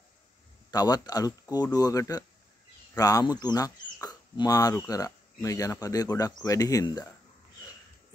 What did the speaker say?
තවත් අලුත් කූඩුවකට රාමු තුනක් මාරු කරා. මේ ජනපදයේ ගොඩක් වැඩි හින්දා.